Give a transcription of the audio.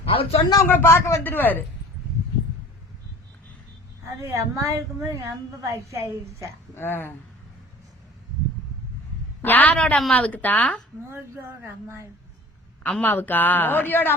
அவர் சொன்னா உங்களை பார்க்க வந்துடுவாரு. அது அம்மா இருக்கும்போது ரொம்ப வயசாயிருச்சா. ஆ. யாரோட அம்மாவுக்கு தான்? மோடியோட அம்மா. அம்மாவுக்கா? மோடியோட.